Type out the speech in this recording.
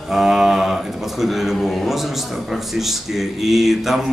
Это подходит для любого возраста практически. И там